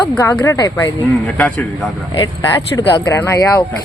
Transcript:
Ghagra type ఇది. Attached ghagra. Attached గాగ్రానా? Yeah, okay.